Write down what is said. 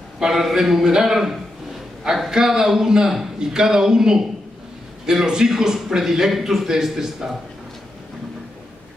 Para renumerar a cada una y cada uno de los hijos predilectos de este estado.